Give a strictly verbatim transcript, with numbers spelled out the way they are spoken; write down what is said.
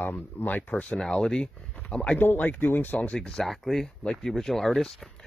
Um, my personality. Um, I don't like doing songs exactly like the original artist.